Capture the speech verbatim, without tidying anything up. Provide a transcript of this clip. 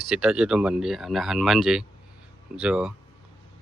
સીતાજીનું મંદિર અને હનુમાનજી. જો.